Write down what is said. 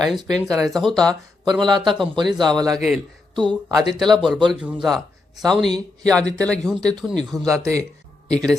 Time spend करायचा होता, पण मला आता कंपनीत जावं लागेल. तू आदित्यला बरोबर घेऊन जा. सावनी ही आदित्यला घेऊन तेथून निघून जाते. इकडे.